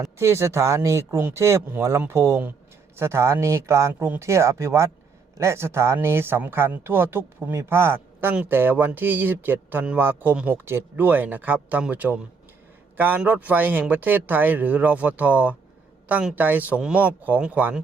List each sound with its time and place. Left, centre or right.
0.2 s a man's voice: right; by 17.7 s centre